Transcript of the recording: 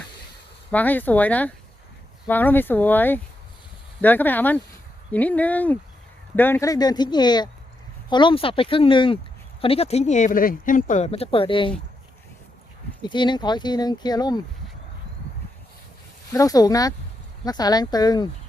วางให้สวยนะ วางร่มให้สวย เดินเข้าไปหามัน อีกนิดนึง เดินเขาเรียกเดินทิ้งเอ พอร่มสับไปครึ่งหนึ่งคราวนี้ก็ทิ้งเอไปเลย ให้มันเปิด มันจะเปิดเอง อีกทีนึงขออีกทีนึงเคลียร์ร่ม ไม่ต้องสูงนัก รักษาแรงตึง